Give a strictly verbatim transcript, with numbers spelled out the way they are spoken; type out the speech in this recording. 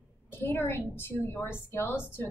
Catering to your skills, to